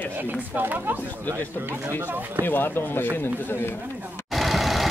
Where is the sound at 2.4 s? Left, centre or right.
Left.